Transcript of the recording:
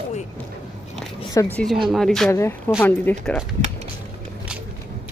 सब्ज़ी जो है हमारी ज़्यादा है वो हांडी देख कर।